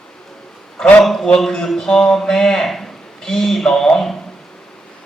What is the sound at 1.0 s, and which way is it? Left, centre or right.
A man's voice, centre.